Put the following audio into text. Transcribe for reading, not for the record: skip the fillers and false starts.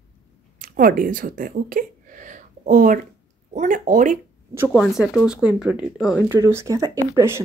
Audience होता है। Okay, और उन्होंने और एक जो कॉन्सेप्ट है उसको इंट्रोड्यूस किया था, इम्प्रेशन।